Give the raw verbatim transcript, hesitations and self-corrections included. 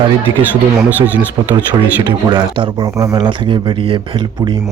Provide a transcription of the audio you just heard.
চারিদিকে শুধু মানুষের জিনিসপত্র ছড়িয়ে ছিটিয়ে পড়ে আছে। তারপর আমরা মেলা থেকে বেরিয়ে ভেলপুরি।